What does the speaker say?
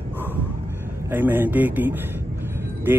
Hey, man, dig deep. Dig.